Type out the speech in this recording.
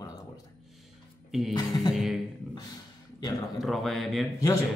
Bueno, da Wolfenstein. Y Y el Rogue. Rogue bien. Yo sí.